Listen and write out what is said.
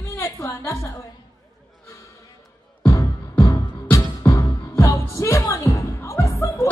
Me next one, dash that way. Yo, G-Money, I was some boy.